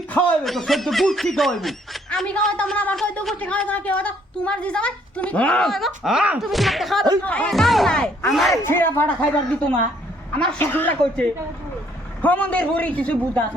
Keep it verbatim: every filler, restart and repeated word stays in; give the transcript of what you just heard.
খাওয়াইবে তো সদ্য গোষ্ঠী খাওয়াইব। আমি খাওয়াইতাম না, আমার সদ্য গোষ্ঠী খাওয়াইতাম না, কেউ খাওয়াইতাম। তোমার যে জামাই তুমি হ্যাঁ, খাওয়াইবো, হ্যাঁ। তুমি তোমাকে খাওয়াইবো, খাওয়াই নাই। আমার ছিঁড়া ফাড়া খাইবার দিত না, আমার শ্বশুরা কইছে মন্দির বুড়ি কিছু বুঝ।